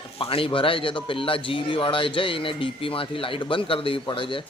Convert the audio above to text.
પાણી ભરાય છે તો પહેલાં જીબી વાળાએ જઈને ડીપીમાંથી લાઇટ બંધ કરી દેવી પડે છે.